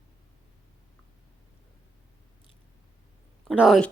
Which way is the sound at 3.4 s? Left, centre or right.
Centre.